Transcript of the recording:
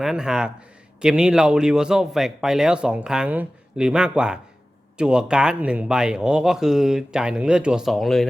นั้นหากเกมนี้เรา Reversal Flag ไปแล้ว 2 ครั้งหรือมากกว่า จั่วการ์ด1ใบโอ้ก็คือจ่าย1เลือดจั่ว2เลย